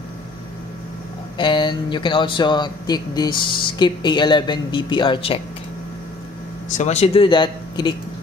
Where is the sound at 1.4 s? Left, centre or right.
Centre.